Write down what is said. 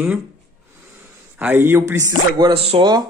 Aí eu preciso agora só